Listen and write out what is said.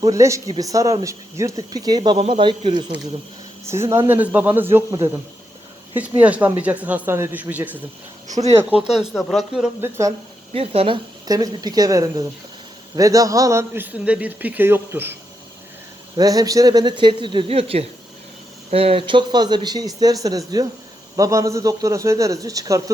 Bu leş gibi sararmış yırtık pikeyi babama layık görüyorsunuz dedim. Sizin anneniz babanız yok mu dedim. Hiç mi yaşlanmayacaksın, hastaneye düşmeyeceksin dedim. Şuraya koltuğun üstüne bırakıyorum. Lütfen bir tane temiz bir pike verin dedim. Ve de halen üstünde bir pike yoktur. Ve hemşire beni tehdit ediyor, diyor ki çok fazla bir şey isterseniz diyor, babanızı doktora söyleriz diyor, çıkartır.